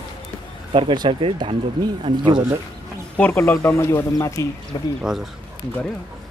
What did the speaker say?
तरकारी सरकारी धान रोप्ने, अनि योभन्दा पोहोरको लकडाउनमा योभन्दा माथिपट्टि गऱ्यो।